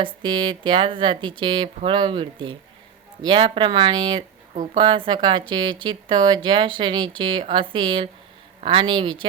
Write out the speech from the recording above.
असते त्याच जातीचे फळ मिळते. याप्रमाणे उपासकाचे चित्त ज्या श्रेणीचे असेल आणि विचार.